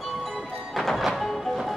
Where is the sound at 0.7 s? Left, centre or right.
Centre.